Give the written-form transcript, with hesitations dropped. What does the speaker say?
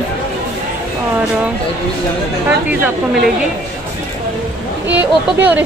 और हर चीज़ आपको मिलेगी। ये ओप्पो भी।